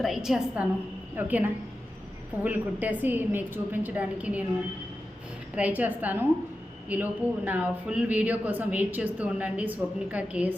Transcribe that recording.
Try చేస్తాను, ఓకేనా? పువ్వులు కుట్టేసి మీకు చూపించడానికి నేను ట్రై చేస్తాను. ఈలోపు నా ఫుల్ వీడియో కోసం వెయిట్ చేస్తూ ఉండండి. స్వప్నిక కేఎస్.